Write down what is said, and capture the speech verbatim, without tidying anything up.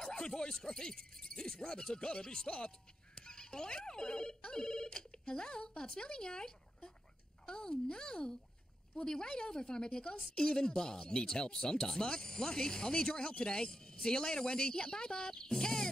Good boy, Scruffy. These rabbits have got to be stopped. Oh, hello, Bob's Building Yard. Uh, oh, no. We'll be right over, Farmer Pickles. Even Bob needs help sometimes. Muck, Fluffy, I'll need your help today. See you later, Wendy. Yeah, bye, Bob.